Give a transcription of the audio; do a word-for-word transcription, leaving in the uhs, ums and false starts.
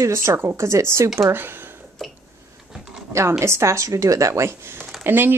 Do the circle because it's super, um, it's faster to do it that way. And then you